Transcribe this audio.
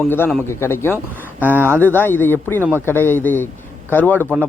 பங்கு தான் நமக்கு கிடைக்கும். அதுதான் இதை எப்படி நம்ம இது கருவாடு பண்ண.